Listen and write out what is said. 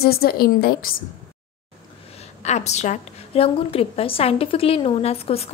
This is the index. Abstract. Rangoon creeper, scientifically known as